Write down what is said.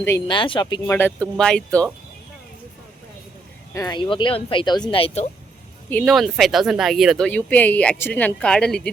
ಅಂದರೆ ಇನ್ನೂ ಶಾಪಿಂಗ್ ಮಾಡೋದು ತುಂಬ ಇತ್ತು. ಇವಾಗಲೇ ಒಂದು 5,000 ಆಯಿತು, ಇನ್ನೂ ಒಂದು 5,000 ಆಗಿರೋದು. UPI actually ನನ್ನ ಕಾರ್ಡಲ್ಲಿ ಇದ್ದಿದ್ದು.